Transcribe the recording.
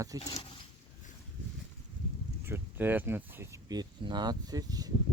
14, 15.